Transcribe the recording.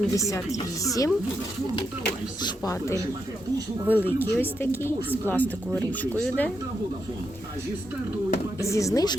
78. Шпатель великий ось такий, з пластиковою ручкою йде. Зі знижкою.